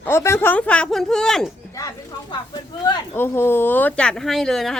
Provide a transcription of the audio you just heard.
โอ้เป็นของฝากเพื่อน จ้าเป็นของฝากเพื่อน ๆ โอ้โห จัดให้เลยนะคะ